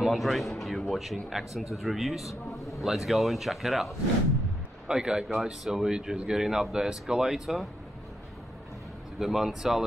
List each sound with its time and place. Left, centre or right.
0.0 s speech: centre
2.2 s a sound: left
2.8 s speech: centre
4.8 s a man's voice: centre
9.2 s speech: centre